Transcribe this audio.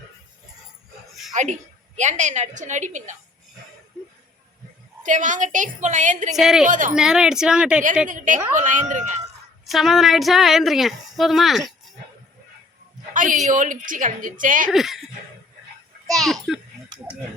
அடி, ஏன்டா என்ன அடிச்சு நடி மின்னா. சரி வாங்க, டேக் போலாம், ஏந்திருங்க. சரி. போதும். நேரம் ஆயிடுச்சு, வாங்க, டேக் டேக். எழுந்துங்க, டேக் போலாம், ஏந்திருங்க. சமாதானம் ஆயிடுச்சா? எழுந்துருங்க, போதுமா? ஐயோ, லிப்ஸ்டிக் கலைஞ்சிச்சே.